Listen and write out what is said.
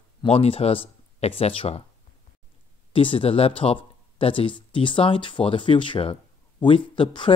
monitors, etc. This is a laptop that is designed for the future with the